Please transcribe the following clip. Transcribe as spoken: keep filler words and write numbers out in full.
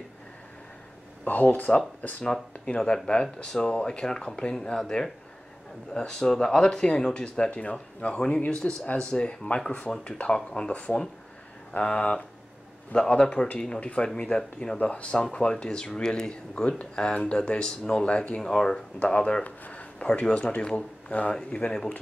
Holds up. It's not you know that bad, so I cannot complain uh, there. Uh, so the other thing I noticed that you know uh, when you use this as a microphone to talk on the phone, uh, the other party notified me that you know the sound quality is really good and uh, there is no lagging, or the other party was not able uh, even able to.